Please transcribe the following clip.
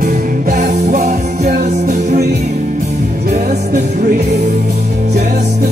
That was just a dream, just a dream, just a